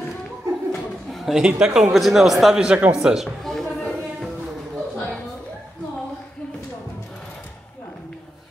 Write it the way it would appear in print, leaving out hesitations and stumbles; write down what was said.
I taką godzinę ustawisz, jaką chcesz.